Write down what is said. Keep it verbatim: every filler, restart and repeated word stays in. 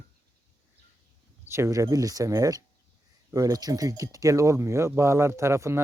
Çevirebilirsem eğer. Öyle çünkü git gel olmuyor. Bağlar tarafından.